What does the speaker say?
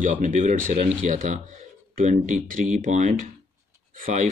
जो आपने ब्यूरेट से रन किया था 23.5।